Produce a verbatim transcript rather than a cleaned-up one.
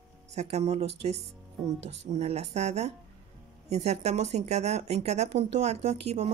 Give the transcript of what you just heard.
Sacamos los tres juntos, una lazada, ensartamos en cada, en cada punto alto. Aquí vamos.